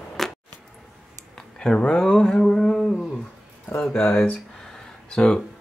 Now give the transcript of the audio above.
Hello, hello. Hello guys. So